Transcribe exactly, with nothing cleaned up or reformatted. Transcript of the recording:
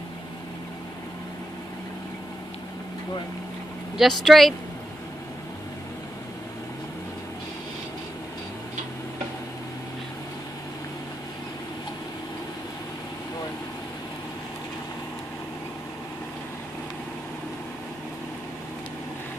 Just straight.